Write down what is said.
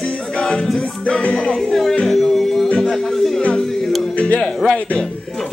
Yeah, right there.